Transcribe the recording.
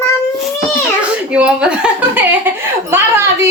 Mummy. Ima bwlare. Bara di.